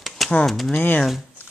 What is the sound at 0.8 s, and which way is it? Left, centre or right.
Speech, left.